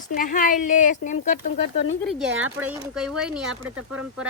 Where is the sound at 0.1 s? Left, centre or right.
Left.